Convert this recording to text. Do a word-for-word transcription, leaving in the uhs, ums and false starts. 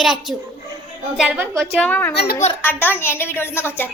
അച്ചു. ചിലപ്പം കൊച്ചുമാമാണ്. അട്ടോ, എന്റെ വീട്ടിൽ വിളിക്കുന്ന കൊച്ച.